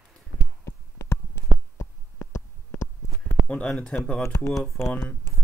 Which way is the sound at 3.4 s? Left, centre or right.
Left.